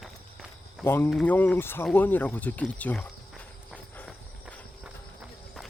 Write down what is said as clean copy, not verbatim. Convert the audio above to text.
왕용사원이라고 적혀 있죠.